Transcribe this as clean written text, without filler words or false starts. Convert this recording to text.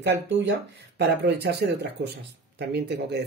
Tuya para aprovecharse de otras cosas. También tengo que